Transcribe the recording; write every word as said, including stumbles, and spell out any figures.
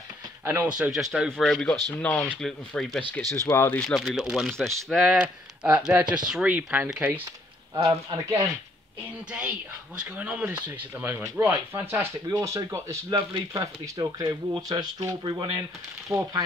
And also just over here, we got some Narns gluten-free biscuits as well. These lovely little ones that's there. Uh, they're just three pounds a case. Um, and again, in date. What's going on with this place at the moment? Right, fantastic. We also got this lovely, perfectly still clear water, strawberry one in, four pounds.